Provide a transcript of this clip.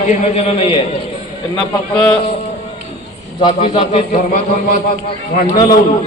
घेणं देणं नाही आहे. त्यांना फक्त जाती जातीत, धर्माधर्मात भांडणं लावून.